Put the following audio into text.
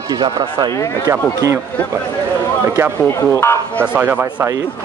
Aqui já para sair, daqui a pouquinho, opa, daqui a pouco o pessoal já vai sair.